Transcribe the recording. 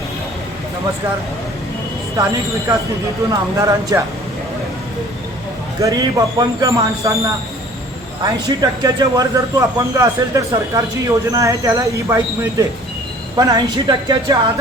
नमस्कार. स्थानिक विकास निधीतून आमदारांच्या गरीब अपंग माणसांना 80 टक्क्याच्या वर जर तो अपंग असेल तर सरकारची योजना आहे, त्याला ई बाईक मिळते. पण 80 टक्क्याच्या आत.